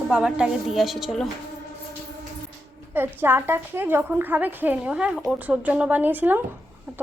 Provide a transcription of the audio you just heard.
বাবারটাকে দিয়ে আসি, চলো। চাটা খেয়ে যখন খাবে খেয়ে নিও, হ্যাঁ, ওটস ওর জন্য বানিয়েছিলাম।